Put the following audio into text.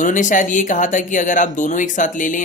उन्होंने शायद ये कहा था कि अगर आप दोनों एक साथ ले लें।